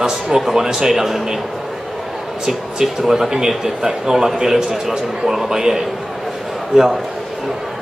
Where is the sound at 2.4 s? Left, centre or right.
Centre.